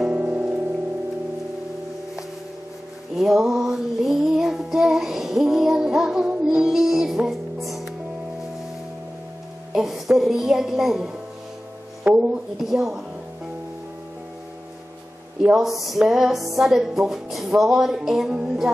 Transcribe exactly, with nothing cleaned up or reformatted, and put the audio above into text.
Jag levde hela livet efter regler och ideal. Jag slösade bort varenda.